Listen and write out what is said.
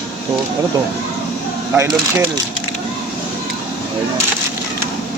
So, ano to? Nylon shell. Ayun.